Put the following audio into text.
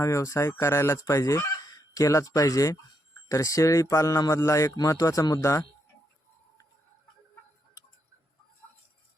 व्यवसाय करायलाच पाहिजे, केलाच पाहिजे. तर शेळी पालनामधला एक महत्त्वाचा मुद्दा.